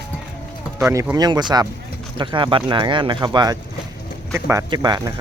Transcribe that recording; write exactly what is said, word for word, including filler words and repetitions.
ตอนนี้ผมยังบ่ทราบราคาบัตรหน้างานนะครับ ว่า จักบาทจักบาทนะครับ